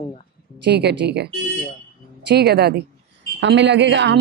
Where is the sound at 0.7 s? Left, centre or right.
Right.